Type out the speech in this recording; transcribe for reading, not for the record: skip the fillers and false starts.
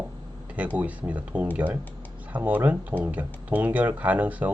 되고 있습니다. 동결. 3월은 동결. 동결 가능성.